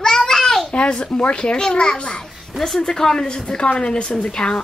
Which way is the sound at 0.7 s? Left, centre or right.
Left.